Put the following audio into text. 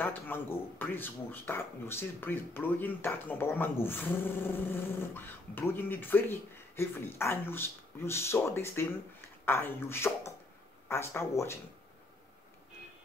That mango, breeze will start, you see breeze blowing that number one mango, blowing it very heavily, and you saw this thing and you shock and start watching.